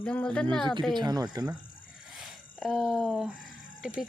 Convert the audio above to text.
एकदम बोलतात ना ते म्युझिक किती छान वाटतं ना. टिपिकल.